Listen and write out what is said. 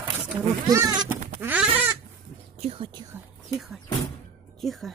С коротким. Тихо, тихо, тихо, тихо.